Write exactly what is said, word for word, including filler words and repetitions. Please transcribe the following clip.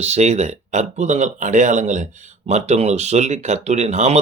செய்த அற்புதங்கள், அடையாளங்களை மற்றவங்களுக்கு சொல்லி கர்த்தருடைய நாம.